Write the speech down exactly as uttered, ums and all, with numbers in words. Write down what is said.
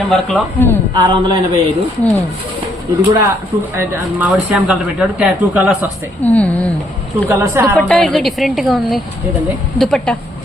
Work లో ఆరు వందల ఎనభై ఐదు. ఇది కూడా టూ, మా వాడు సేమ్ కలర్ పెట్టాడు. టూ కలర్స్ వస్తాయి. Two colours. Dupatta ఇది డిఫరెంట్ గా ఉంది. ఏదండి? దుపట్టా.